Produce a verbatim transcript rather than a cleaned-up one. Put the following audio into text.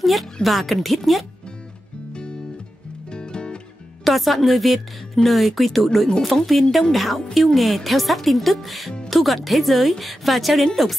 Nhất và cần thiết nhất. Tòa soạn Người Việt, nơi quy tụ đội ngũ phóng viên đông đảo yêu nghề theo sát tin tức, thu gọn thế giới và trao đến độc.